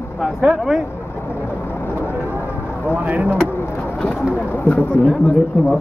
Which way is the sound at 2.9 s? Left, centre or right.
Right.